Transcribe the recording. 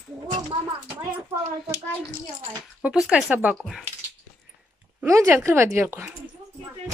О, мама, моя папа такая делает. Выпускай собаку. Ну, иди, открывай дверку.